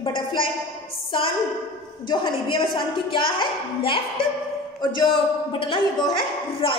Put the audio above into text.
Butterfly. सन जो honey bee है वो सन की क्या है? लेफ्ट, और जो बटरफ्लाई है वो है राइट।